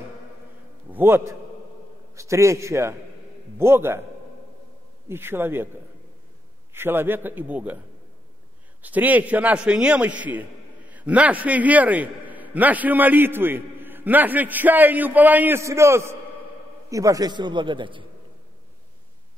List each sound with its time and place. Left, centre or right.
0.9 s a man's voice: centre
5.0 s a man's voice: centre
6.7 s a man's voice: centre
8.8 s a man's voice: centre